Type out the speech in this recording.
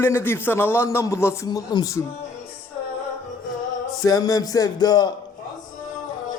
Ne diyeyim sana, Allah'ından bulasın, mutlu musun? Sevmem sevda.